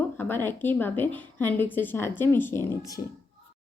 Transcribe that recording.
আবার একইভাবে হ্যান্ড উইক্সের সাহায্যে মিশিয়ে নিচ্ছি।